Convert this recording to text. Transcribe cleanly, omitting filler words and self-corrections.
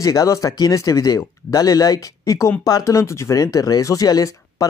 Llegado hasta aquí en este video, dale like y compártelo en tus diferentes redes sociales para